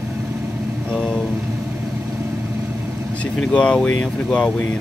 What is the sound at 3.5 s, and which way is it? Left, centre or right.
Speech, centre.